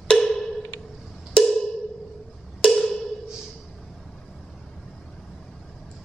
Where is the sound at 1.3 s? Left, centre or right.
Centre.